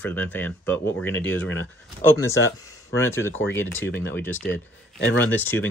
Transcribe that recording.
For the vent fan. But what we're going to do is we're going to open this up, run it through the corrugated tubing that we just did, and run this tubing.